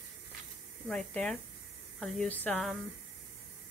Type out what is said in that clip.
Right there. I'll use